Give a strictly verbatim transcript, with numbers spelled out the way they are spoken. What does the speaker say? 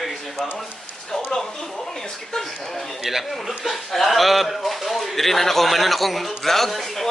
Di lang. Uh, diri na nako manon akong vlog.